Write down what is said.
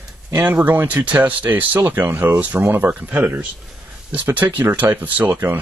And we're going to test a silicone hose from one of our competitors. This particular type of silicone